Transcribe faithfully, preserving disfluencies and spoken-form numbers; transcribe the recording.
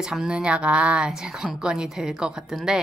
잡느냐가 이제 관건이 될 것 같은데.